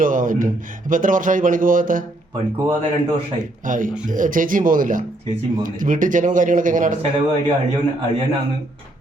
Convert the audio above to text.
പോകാൻ പറ്റും. ഇപ്പൊ എത്ര വർഷമായി പണിക്ക് പോകാത്ത? പണിക്ക് പോകാതെ 2 വർഷമായി. ആയി. ചേച്ചിയും പോകുന്നില്ല? ചേച്ചിയും പോകുന്നില്ല. വീട്ടിൽ ചെലവും കാര്യങ്ങളൊക്കെ എങ്ങനെ നടക്കും? ചിലവ് കാര്യം അളിയനാണ്.